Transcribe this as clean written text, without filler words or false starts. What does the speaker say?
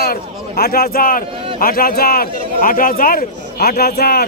8000, 8000, 8000, 8000।